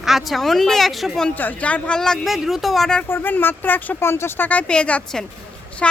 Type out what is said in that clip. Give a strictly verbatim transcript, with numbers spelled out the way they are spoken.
আচ্ছা, অনলি একশো পঞ্চাশ। যার ভাল লাগবে দ্রুত অর্ডার করবেন, মাত্র একশো পঞ্চাশ টাকায় পেয়ে যাচ্ছেন।